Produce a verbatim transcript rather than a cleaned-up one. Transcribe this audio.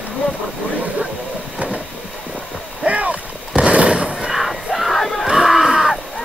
Help!